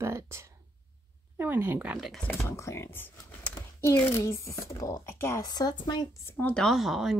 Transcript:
But I went ahead and grabbed it because it was on clearance. Irresistible, I guess. So that's my small doll haul.